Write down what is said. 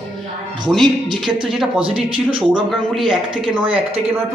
ধোনির যে ক্ষেত্রে যেটা পজিটিভ ছিল, সৌরভ গাঙ্গুলি 1 থেকে 9, 1 থেকে 9।